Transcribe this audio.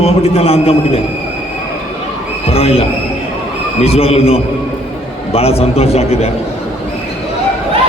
ಹೋಗ್ಬಿಟ್ಟಿತ್ತಲ್ಲ ಅನ್ಕೊಂಬಿಟ್ಟಿದೆ. ಪರವಾಗಿಲ್ಲ, ನಿಜವಾಗ್ಲೂ ಭಾಳ ಸಂತೋಷ ಆಗಿದೆ.